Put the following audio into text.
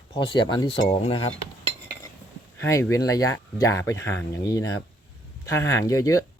พอเสียบอันที่สองนะครับ ให้เว้นระยะอย่าไปห่างอย่างนี้นะครับ ถ้าห่างเยอะ